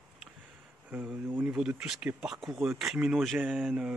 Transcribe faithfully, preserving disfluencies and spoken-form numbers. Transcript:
Euh, au niveau de tout ce qui est parcours criminogène,